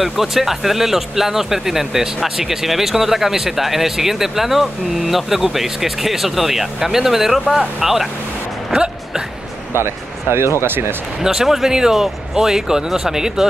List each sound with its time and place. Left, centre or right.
0.0 s speech: centre
8.7 s a sound: right
9.8 s speech: right
11.2 s speech: centre